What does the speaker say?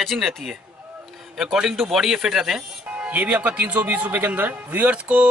Matching रहती है, according to body ये फिट रहते हैं। ये भी आपका 320 रुपये के अंदर। व्यूअर्स को।